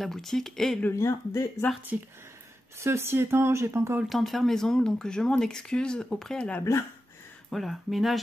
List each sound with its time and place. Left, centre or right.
0.0 s speech: centre
0.9 s speech: left
1.9 s speech: right
2.8 s speech: right
4.1 s speech: centre
7.4 s speech: centre